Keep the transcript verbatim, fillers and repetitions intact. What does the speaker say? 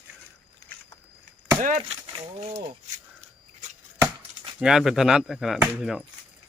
เฮ็ดโอ้ งานเป็นถนัดขนาดนี้พี่น้อง